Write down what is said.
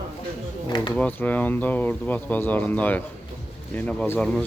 Ordubad rayonunda Ordubad bazarındayıq. Yeni bazarımız.